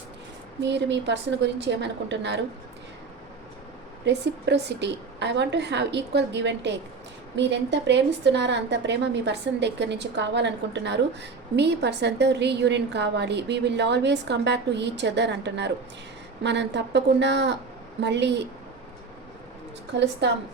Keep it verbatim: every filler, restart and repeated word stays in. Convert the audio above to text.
మీరు మీ పర్సన్ గురించి ఏమనుకుంటున్నారు? Reciprocity. I want to have equal give and take. మీరు ఎంత ప్రేమిస్తున్నారో అంత ప్రేమ మీ పర్సన్ దగ్గర నుంచి కావాలనుకుంటున్నారు. మీ పర్సన్తో రీయూనియన్ కావాలి. We will always come back to each other అంటున్నారు. మనం తప్పకుండా మళ్ళీ కలుస్తాం.